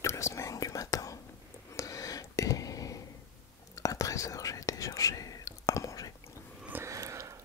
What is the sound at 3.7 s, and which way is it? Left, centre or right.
Whispering, left.